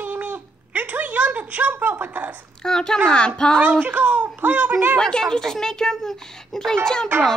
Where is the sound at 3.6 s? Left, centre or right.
Right.